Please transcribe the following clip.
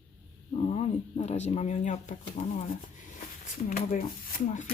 O, na razie mam ją nieodpakowaną, ale w sumie mogę ją na chwilę.